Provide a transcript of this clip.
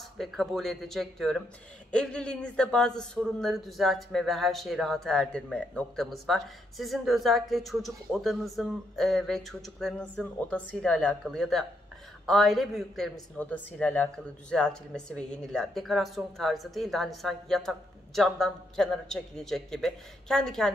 Ve kabul edecek diyorum. Evliliğinizde bazı sorunları düzeltme ve her şeyi rahata erdirme noktamız var. Sizin de özellikle çocuk odanızın ve çocuklarınızın odasıyla alakalı ya da aile büyüklerimizin odasıyla alakalı düzeltilmesi ve yenilen dekorasyon tarzı değil de hani sanki yatak camdan kenara çekilecek gibi kendi kendine.